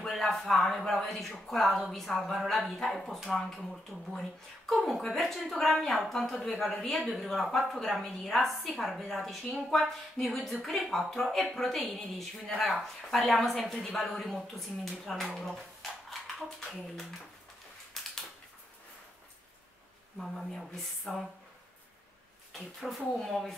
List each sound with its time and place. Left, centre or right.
0.0 s a woman's voice: centre
3.3 s speech: centre
3.5 s a woman's voice: centre
17.9 s a sound: centre
20.2 s a woman's voice: centre
22.5 s a woman's voice: centre